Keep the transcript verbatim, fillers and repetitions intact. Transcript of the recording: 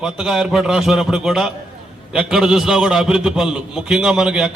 కొత్తగా ఏర్పడిన రాష్ట్రం అయినప్పటికీ కూడా ఎక్కడ చూసినా కూడా అభివృద్ధి పనులు, ముఖ్యంగా మనకి.